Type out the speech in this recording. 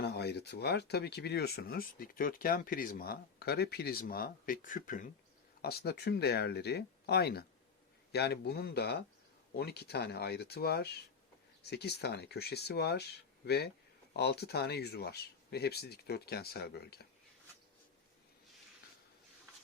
Ayrıtı var. Tabii ki biliyorsunuz dikdörtgen prizma, kare prizma ve küpün aslında tüm değerleri aynı. Yani bunun da 12 tane ayrıtı var, 8 tane köşesi var ve 6 tane yüzü var. Ve hepsi dikdörtgensel bölge.